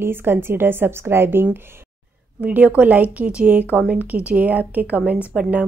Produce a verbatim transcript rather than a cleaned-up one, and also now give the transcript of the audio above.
Please consider subscribing. Video को like कीजिए, comment कीजिए, आपके कमेंट्स पढ़ना।